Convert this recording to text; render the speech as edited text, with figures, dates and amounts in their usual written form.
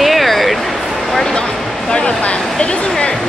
Scared. We're already gone. It's already planned. It doesn't hurt.